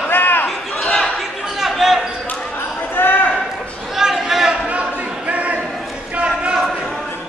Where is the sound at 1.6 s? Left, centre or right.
Centre.